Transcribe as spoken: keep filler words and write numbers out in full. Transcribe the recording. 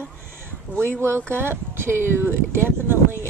We woke up to definitely